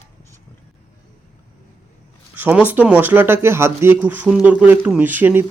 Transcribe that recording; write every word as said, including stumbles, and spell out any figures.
সমস্ত মশলাটাকে হাত দিয়ে খুব সুন্দর করে একটু মিশিয়ে নিতে।